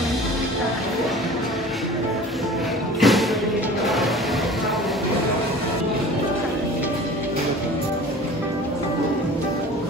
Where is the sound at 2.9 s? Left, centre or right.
Centre.